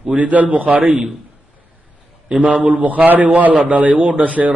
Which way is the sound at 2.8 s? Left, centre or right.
Right.